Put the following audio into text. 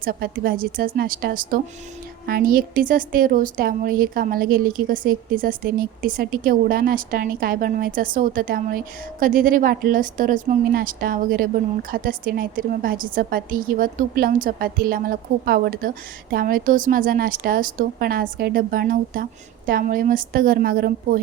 चपाती भाजीचाच नाश्ता असतो आणि एकटीच असते रोज, त्यामुळे हे कामाला गेले की कसं एकटीच असते आणि एकटीसाठी केवढा नाश्ता आणि काय बनवायचं असं होतं. त्यामुळे कधीतरी वाटलंच तरच मग मी नाश्ता वगैरे बनवून खात असते, नाहीतर मग भाजी चपाती किंवा तूप लावून चपातीला मला खूप आवडतं, त्यामुळे तोच माझा नाश्ता असतो. पण आज काही डब्बा नव्हता, त्यामुळे मस्त गरमागरम पोहे.